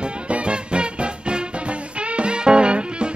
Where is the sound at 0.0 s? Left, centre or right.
Right.